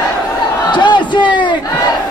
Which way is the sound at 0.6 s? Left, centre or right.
Left.